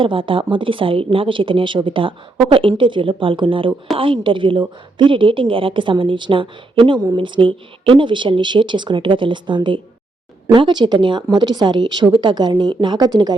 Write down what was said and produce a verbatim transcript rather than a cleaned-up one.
తర్వాత మొదటిసారి నాగ చైతన్య, శోభిత ఒక ఇంటర్వ్యూలో పాల్గొన్నారు. ఆ ఇంటర్వ్యూలో వీరి డేటింగ్ ఎరాకి సంబంధించిన ఎన్నో మూమెంట్స్ని, ఎన్నో విషయాల్ని షేర్ చేసుకున్నట్టుగా తెలుస్తోంది. నాగ చైతన్య మొదటిసారి శోభిత గారిని నాగార్జున గారి.